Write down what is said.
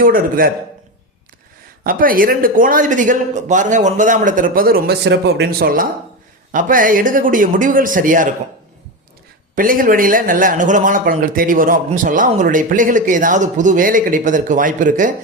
இருக்கிறார். அப்போ 2 கோணாதிபதிகள் பாருங்கள் 9ஆம் இடத்தில் இருப்பது ரொம்ப சிறப்பு அப்படின்னு சொல்லலாம். அப்போ எடுக்கக்கூடிய முடிவுகள் சரியாக இருக்கும். பிள்ளைகள் வழியில் நல்ல அனுகூலமான பலன்கள் தேடி வரும் அப்படின்னு சொல்லலாம். உங்களுடைய பிள்ளைகளுக்கு ஏதாவது புது வேலை கிடைப்பதற்கு வாய்ப்பு இருக்குது.